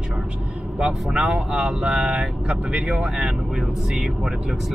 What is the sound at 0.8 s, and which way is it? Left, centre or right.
Speech, centre.